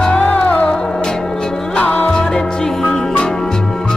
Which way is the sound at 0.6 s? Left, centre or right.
Centre.